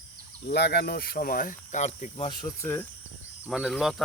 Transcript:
লাগানোর সময় কার্তিক মাস হচ্ছে মানে লতা।